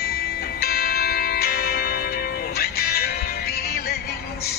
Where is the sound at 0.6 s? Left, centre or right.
Left.